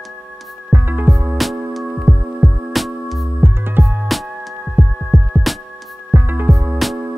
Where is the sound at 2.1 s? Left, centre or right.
Centre.